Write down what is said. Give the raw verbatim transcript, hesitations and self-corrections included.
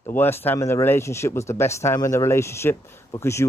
The worst time in the relationship was the best time in the relationship because you